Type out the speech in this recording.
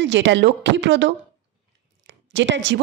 যেটা লক্ষ্মীপ্রদ, যেটা জীবন।